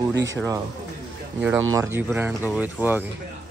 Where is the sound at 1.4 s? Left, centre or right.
Centre.